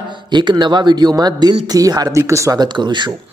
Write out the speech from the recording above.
એક નવા વિડીયોમાં દિલથી હાર્દિક સ્વાગત કરું છું.